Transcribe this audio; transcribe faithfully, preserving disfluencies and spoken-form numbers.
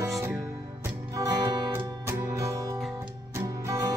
Obscure.